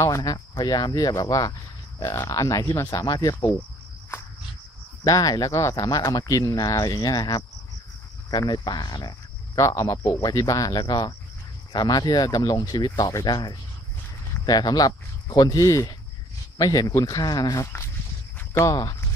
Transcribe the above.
นะฮะพยายามที่จะแบบว่า อันไหนที่มันสามารถที่จะปลูก ได้แล้วก็สามารถเอามากินอะไรอย่างเงี้ยนะครับ กันในป่าเนี่ยก็เอามาปลูกไว้ที่บ้านแล้วก็ สามารถที่จะดำรงชีวิตต่อไปได้ แต่สำหรับคนที่ ไม่เห็นคุณค่านะครับ ก็